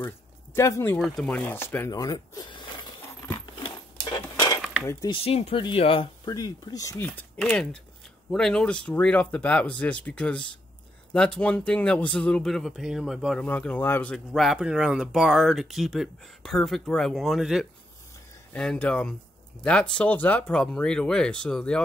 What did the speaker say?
Definitely worth the money to spend on it. Like, they seem pretty sweet. And what I noticed right off the bat was this, because that's one thing that was a little bit of a pain in my butt. I'm not gonna lie. I was like wrapping it around the bar to keep it perfect where I wanted it. And that solves that problem right away. So the